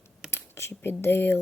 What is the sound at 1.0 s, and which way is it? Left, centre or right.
Speech, left.